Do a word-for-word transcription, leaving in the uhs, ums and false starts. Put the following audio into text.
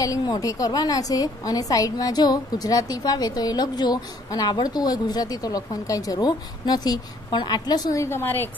Spelling મોઢે કરવાના છે અને સાઈડમાં જો ગુજરાતી ફાવે તો એ લખજો અને આવડતું હોય ગુજરાતી તો લખવાની કાંઈ જરૂર નથી, પણ આટલા સુધી તમારે.